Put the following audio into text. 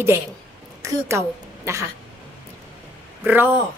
แดงคือเก่านะคะ รอ